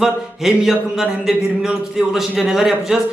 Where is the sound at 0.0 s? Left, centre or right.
Centre.